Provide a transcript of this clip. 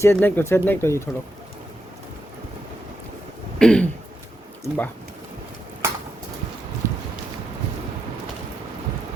સેજ નાખતો, સેજ નાખતો એ થોડો. બા.